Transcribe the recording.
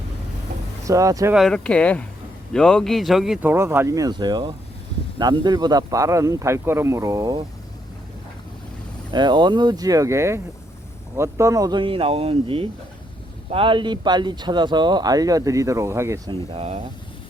자, 제가 이렇게 여기저기 돌아다니면서요, 남들보다 빠른 발걸음으로 어느 지역에 어떤 어종이 나오는지 빨리빨리 찾아서 알려드리도록 하겠습니다.